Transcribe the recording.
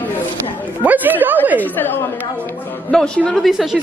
Where's he going? She said, oh, I'm an hour. No, she literally said she's.